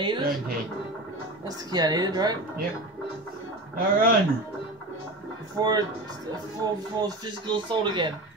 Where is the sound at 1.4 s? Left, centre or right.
Centre.